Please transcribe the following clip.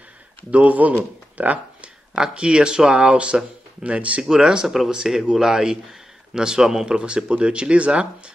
do volume, tá? Aqui a sua alça, né, de segurança para você regular aí na sua mão para você poder utilizar.